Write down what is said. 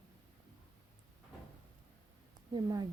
ये।